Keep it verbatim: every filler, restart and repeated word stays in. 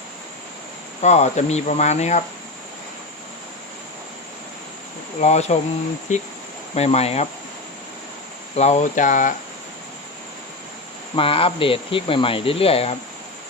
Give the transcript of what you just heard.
ก็จะมีประมาณนี้ครับ รอชมทริคใหม่ ๆ ครับ เราจะมาอัปเดตทริคใหม่ๆเรื่อยๆครับ